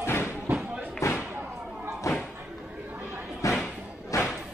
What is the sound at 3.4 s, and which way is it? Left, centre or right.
Slam, left.